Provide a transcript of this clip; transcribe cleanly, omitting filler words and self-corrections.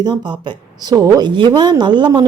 தான் பார்ப்பேன். ஸோ இவன் நல்ல.